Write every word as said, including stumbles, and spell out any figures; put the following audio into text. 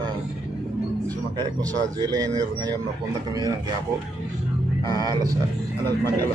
Sumakay ako sa J-Liner ngayon, papunta kami ng Quiapo. Ah, alas, alas, mag alas.